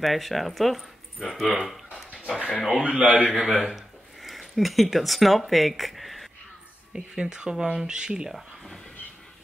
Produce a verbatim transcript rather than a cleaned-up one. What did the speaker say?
Bijswaren, toch? Ja, het zijn geen olieleidingen, nee. Nee, dat snap ik. Ik vind het gewoon zielig.